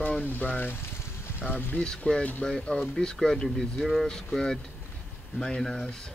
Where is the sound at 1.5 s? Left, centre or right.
Left.